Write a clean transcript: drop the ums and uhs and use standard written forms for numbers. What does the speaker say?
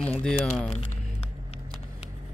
Commandé un.